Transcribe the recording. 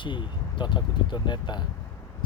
তথাকথিত নেতা।